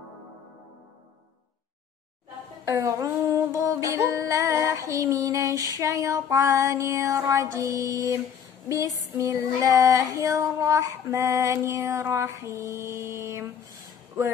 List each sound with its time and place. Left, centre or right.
2.6 s a sound: right
3.5 s music: right
4.6 s female singing: right
8.6 s child singing: right
10.1 s female singing: right